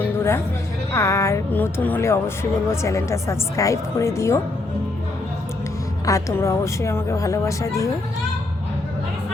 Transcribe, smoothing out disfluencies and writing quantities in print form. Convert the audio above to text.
বন্ধুরা। আর নতুন হলে অবশ্যই বলবো চ্যানেলটা সাবস্ক্রাইব করে দিও, আর তোমরা অবশ্যই আমাকে ভালোবাসা দিও।